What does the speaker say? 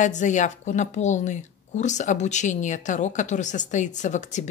Заявку на полный курс обучения Таро, который состоится в октябре.